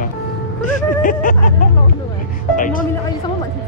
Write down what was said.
मम्मीले अहिलेसम्म भन्छ।